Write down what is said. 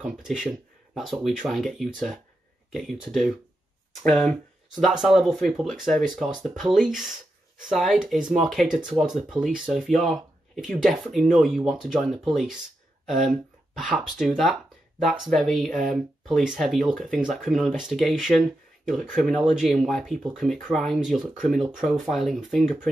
competition. That's what we try and get you to do. So that's our level 3 public service course. The police side is more catered towards the police. So if you definitely know you want to join the police, perhaps do that. That's very police heavy. You look at things like criminal investigation, you look at criminology and why people commit crimes, you look at criminal profiling and fingerprinting.